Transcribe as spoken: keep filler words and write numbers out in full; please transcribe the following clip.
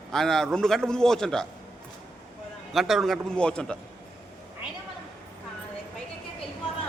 ఆయన రెండు గంటల ముందు పోవచ్చంట, గంట రెండు గంటల ముందు పోవచ్చంట. అయినా మనం పైకి ఎక్కాక వెళ్ళిపోదాం.